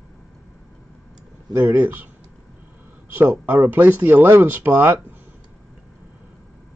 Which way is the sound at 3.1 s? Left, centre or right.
Right.